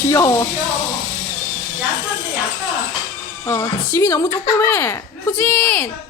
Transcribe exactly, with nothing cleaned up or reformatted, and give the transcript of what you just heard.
귀여워. 약한데 약하. 어, 집이 너무 조그매. 후진!